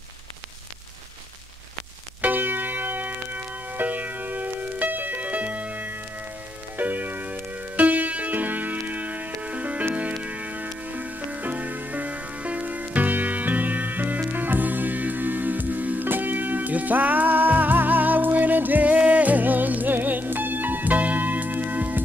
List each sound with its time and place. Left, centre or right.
2.2 s church bell: right
6.8 s music: right